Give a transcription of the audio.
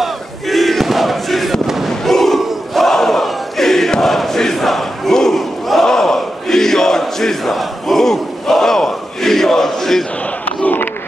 I ojczyzna! Bóg, honor i ojczyzna! Bóg, honor i ojczyzna! Bóg, honor i ojczyzna!